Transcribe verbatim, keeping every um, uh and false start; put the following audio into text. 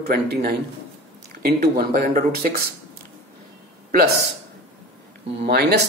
Twenty nine into one by under root six plus minus.